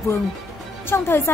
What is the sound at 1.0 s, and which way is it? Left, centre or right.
Speech, left.